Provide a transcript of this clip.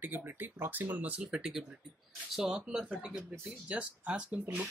Fatigability, proximal muscle fatigability. So ocular fatigability, just ask him to look.